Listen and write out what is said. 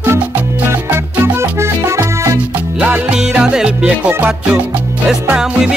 La lira del viejo Pacho está muy bien.